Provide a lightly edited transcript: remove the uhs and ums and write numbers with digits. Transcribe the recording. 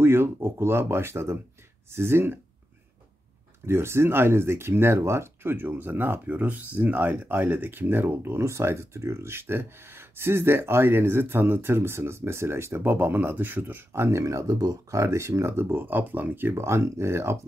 Bu yıl okula başladım. Sizin diyor, sizin ailenizde kimler var? Çocuğumuza ne yapıyoruz? Sizin ailede kimler olduğunu saydırtıyoruz işte. Siz de ailenizi tanıtır mısınız? Mesela işte babamın adı şudur. Annemin adı bu. Kardeşimin adı bu. Ablam iki bu.